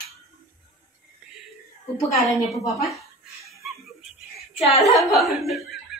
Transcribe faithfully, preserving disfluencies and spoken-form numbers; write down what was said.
ఉప్పు కారం చెప్పు పాప. చాలా బాగుంది.